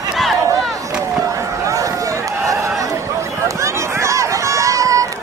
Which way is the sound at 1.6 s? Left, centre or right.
Right.